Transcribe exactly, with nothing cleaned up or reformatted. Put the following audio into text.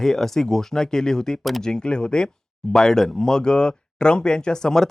अशी घोषणा केली होती, पण जिंकले होते बायडन. मग ट्रम्प यांच्या समर्थक.